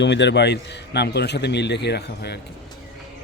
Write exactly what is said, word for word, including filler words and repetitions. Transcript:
জমিদার বাড়ির নামকরণের সাথে মিল রেখে রাখা হয় আর কি।